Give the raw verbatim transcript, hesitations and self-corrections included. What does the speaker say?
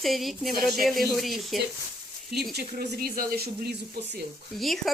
Цей рік не вродили горіхи. Хлібчик розрізали, щоб вліз у посилку. Їхали.